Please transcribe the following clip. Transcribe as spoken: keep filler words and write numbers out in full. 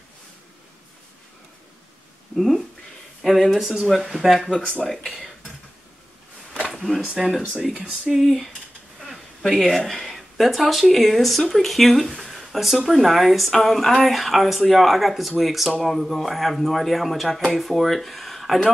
Mm-hmm. And then this is what the back looks like. I'm gonna stand up so you can see. But yeah, that's how she is. Super cute, uh, super nice. Um, I honestly, y'all, I got this wig so long ago. I have no idea how much I paid for it. I know.